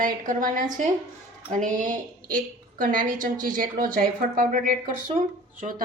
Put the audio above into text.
Add કરવાના છે અને એક નાની ચમચી જેટલો જાયફળ પાવડર એડ કરશું. જો.